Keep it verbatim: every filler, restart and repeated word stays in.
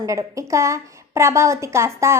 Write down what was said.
ఉండడు. ఇక ప్రభావతి కాస్త.